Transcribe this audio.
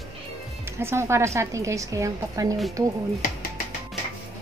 Asa ko kara sa atin, guys, kaya ang papaniudtuhon.